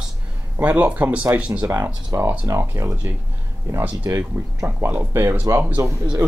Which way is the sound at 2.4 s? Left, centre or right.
Right.